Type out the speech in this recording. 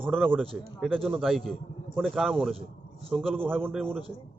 ঘটনা ঘটেছে, এটার জন্য দায়ী কে? ওখানে কারা মরেছে? সংখ্যালঘু ভাই বোনরাই মরেছে।